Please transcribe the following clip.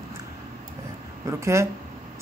이렇게.